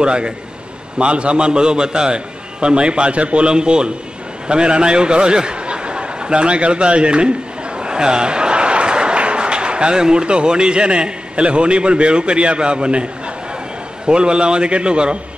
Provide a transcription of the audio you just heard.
રાખે, માલ સામાન બધો બતાવે, પણ મહી પાછળ પોલમ પોલ. તમે રાણા એવું કરો છો? રાણા કરતા હશે ને? હા, કારણ કે મૂળ તો હોની છે ને, એટલે હોની પણ ભેળું કરી આપે આપણને. હોલ વલ્લામાંથી કેટલું કરો?